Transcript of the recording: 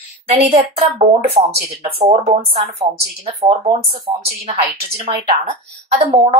Then ഇത് എത്ര bond form ചെയ്തിട്ടുണ്ട്? 4 ബോണ്ട്സ് ആണ് ഫോം ചെയ്തിരിക്കുന്നത്. 4 ബോണ്ട്സ് ഫോം ചെയ്തിരിക്കുന്ന ഹൈഡ്രജനുമായിട്ടാണ്. അത് മോണോ